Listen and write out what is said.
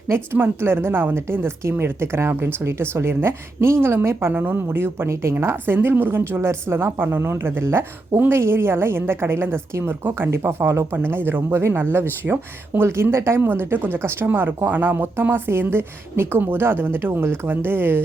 Next மந்த்லேருந்து நான் வந்துட்டு இந்த ஸ்கீம் எடுத்துக்கிறேன் அப்படின்னு சொல்லிட்டு சொல்லியிருந்தேன். நீங்களுமே பண்ணணும்னு முடிவு பண்ணிட்டீங்கன்னா செந்தில் முருகன் ஜுவல்லர்ஸில் தான் பண்ணணுன்றது இல்லை, உங்கள் ஏரியாவில் எந்த கடையில் இந்த ஸ்கீம் இருக்கோ கண்டிப்பாக ஃபாலோ பண்ணுங்கள். இது ரொம்பவே நல்ல விஷயம். உங்களுக்கு இந்த டைம் வந்துட்டு கொஞ்சம் கஷ்டமாக இருக்கும். ஆனால் மொத்தமாக சேர்ந்து நிற்கும் போது அது வந்துட்டு உங்களுக்கு வந்து